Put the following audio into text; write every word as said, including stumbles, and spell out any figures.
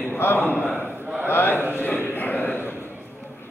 Muhammed.